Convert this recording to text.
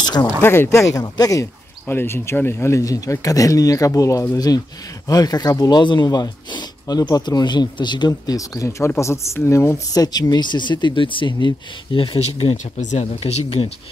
Canal. Pega ele, pega aí, canal, pega ele. Olha aí, gente, olha aí, olha aí, gente. Olha que cadelinha cabulosa, gente. Olha que cabulosa não vai. Olha o patrão, gente, tá gigantesco, gente. Olha o passado lemão de 7 meses, 62 de cernelho. E vai ficar gigante, rapaziada, vai ficar gigante.